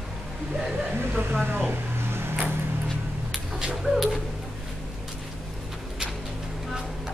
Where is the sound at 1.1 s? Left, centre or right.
Right.